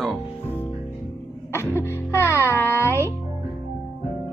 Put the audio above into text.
Hi.